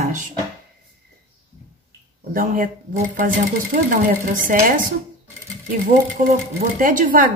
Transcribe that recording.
Vou fazer uma costura, dar um retrocesso e vou até devagar.